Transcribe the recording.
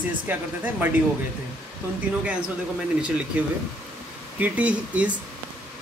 क्या करते थे, मडी हो गए थे। तो उन तीनों के आंसर देखो मैंने नीचे लिखे हुए। Kitty is